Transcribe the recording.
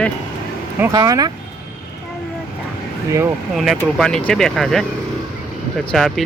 હું ખાવાના એવું? હું ને કૃપા નીચે બેઠા છે, તો ચા પી.